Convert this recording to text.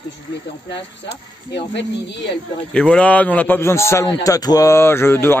Que je mettais en place, tout ça. Et en fait, Lily, elle pleurait. Et voilà, on n'a pas besoin de salon de tatouage, de